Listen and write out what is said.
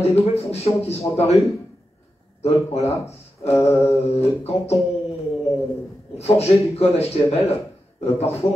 Des nouvelles fonctions qui sont apparues. Donc, voilà. Quand on forgeait du code HTML, parfois.